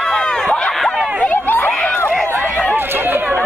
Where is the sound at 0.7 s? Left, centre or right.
Centre.